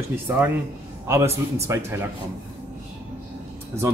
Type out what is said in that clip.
Nicht sagen, aber es wird ein Zweiteiler kommen.